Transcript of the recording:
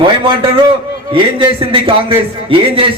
ఏమంటారు? ఏం చేసింది కాంగ్రెస్, ఏం చేసి?